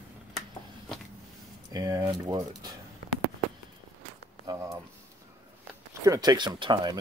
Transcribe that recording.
And what it's going to take some time.